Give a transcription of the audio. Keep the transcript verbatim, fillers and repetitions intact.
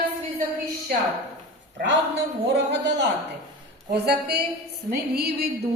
Свій захищати, вправно ворога долати. Козаки сміливі.